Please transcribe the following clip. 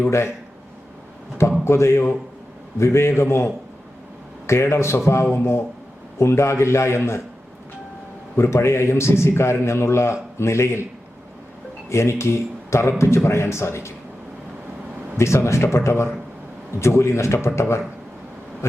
യുടെ പക്വതയോ വിവേകമോ കേഡർ സ്വഭാവമോ ഉണ്ടാകില്ല എന്ന് ഒരു പഴയ IMCCക്കാരൻ എന്നുള്ള നിലയിൽ എനിക്ക് തറപ്പിച്ച് പറയാൻ സാധിക്കും. വിസ നഷ്ടപ്പെട്ടവർ, ജോലി നഷ്ടപ്പെട്ടവർ.